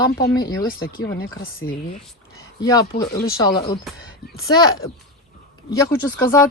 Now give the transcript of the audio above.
Лампами, і ось такі вони красиві. Я лишала, от це, я хочу сказати,